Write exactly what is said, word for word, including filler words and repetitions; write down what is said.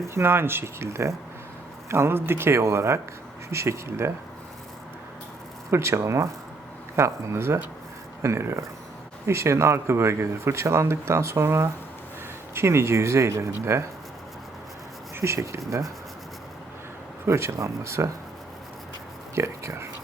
Yine aynı şekilde, yalnız dikey olarak şu şekilde fırçalama yapmanızı öneriyorum. Dişlerin arka bölgeleri fırçalandıktan sonra çiğneyici yüzeylerinde şu şekilde fırçalanması gerekiyor.